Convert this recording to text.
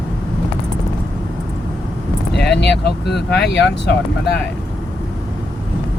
แต่อันเนี้ยเขาคือเขาให้ย้อนสอนมาได้